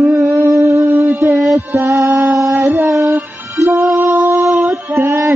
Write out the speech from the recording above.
Sara.